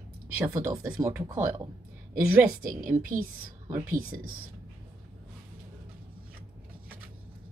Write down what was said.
Shuffled off this mortal coil, is resting in peace or pieces.